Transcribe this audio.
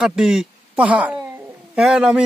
কাটি পাহাড়। এখন আমি।